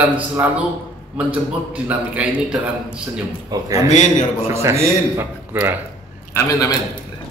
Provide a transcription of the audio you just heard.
Dan selalu menjemput dinamika ini dengan senyum. Oke. Amin ya rabbal alamin. Sukses, Pak Ketua. Amin amin.